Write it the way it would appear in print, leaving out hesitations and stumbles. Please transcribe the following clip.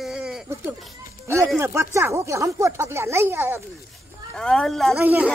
उसके पेट में बच्चा हो के हमको ठग लिया। नहीं है अभी, नहीं है।